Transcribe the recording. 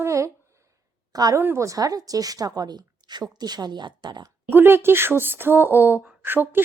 কারণ বোঝার চেষ্টা করে শক্তিশালী আত্মারা। এগুলো একটি সুস্থ ও শক্তি।